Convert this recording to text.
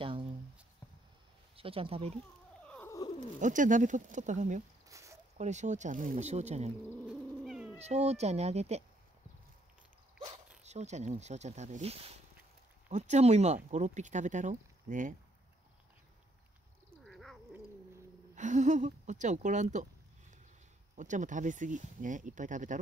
ゃん。しょうちゃん食べり？おっちゃんダメ、取ったらダメよ。これしょうちゃんの今、しょうちゃんにあげる。しょうちゃんにあげて。しょうちゃんに、うん、しょうちゃん食べり？おっちゃんも今、5、6匹食べたろね。おっちゃん怒らんと。おっちゃんも食べ過ぎ。ね、いっぱい食べたろ。